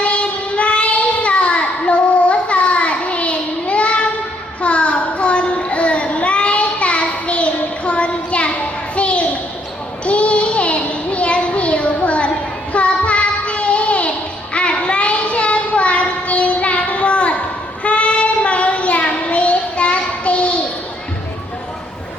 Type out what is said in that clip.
ลินไม่สอดรู้สอดเห็นเรื่องของคนอื่นไม่ตัดสินคนจากสิ่ง ที่เห็นเพียงผิวเผินเพราะภาพที่เห็นอาจไม่ใช่ความจริงทั้งหมด ให้มองอย่างมีสติ